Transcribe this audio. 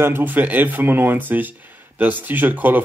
Tuch für 11,95. Das T-Shirt Call of